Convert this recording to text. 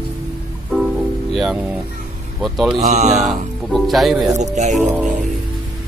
Pupuk yang botol isinya pupuk cair ya? Pupuk cair. Oh.